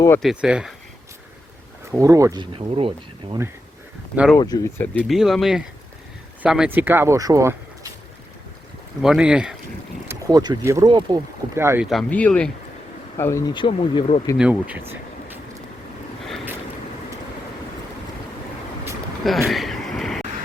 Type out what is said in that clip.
Це уроджене, уроджене. Вони народжуються дебілами. Саме цікаво, що вони хочуть Європу, купляють там віли, але нічому в Європі не учаться.